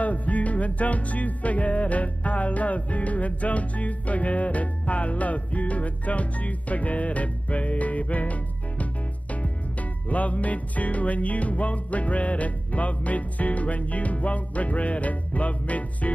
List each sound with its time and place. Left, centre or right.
0.0 s music: left